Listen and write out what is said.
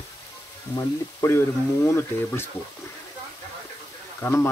മല്ലിപ്പൊടി ഒരു 3 table spoon. കാരണം